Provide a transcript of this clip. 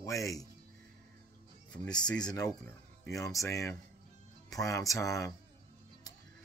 Away from this season opener. You know what I'm saying? Prime time.